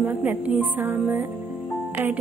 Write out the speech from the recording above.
නැති නිසාම ඇයට.